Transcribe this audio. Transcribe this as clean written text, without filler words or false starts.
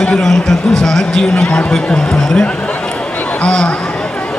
ಆಗಿರುವಂಥದ್ದು ಸಹಜೀವನ ಮಾಡಬೇಕು ಅಂತಂದರೆ ಆ.